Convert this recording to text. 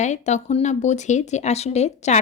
তখন না বোঝে যে আসলে।